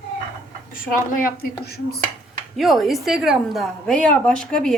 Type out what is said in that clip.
Büşra abla yaptığı turşu musun? Yo, Instagram'da veya başka bir